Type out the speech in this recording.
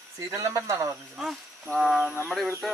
Serial number എന്നാണോ പറഞ്ഞത്? നമ്മുടെ ഇവിടുത്തെ.